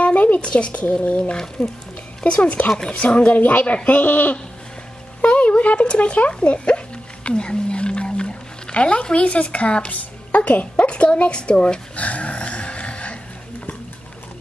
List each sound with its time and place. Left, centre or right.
0.0 s a sound: left
0.4 s speech: left
1.3 s speech: centre
2.2 s speech: left
3.3 s speech: left
3.6 s speech: left
4.0 s speech: left
5.2 s speech: left
7.2 s a sound: left
9.9 s music: left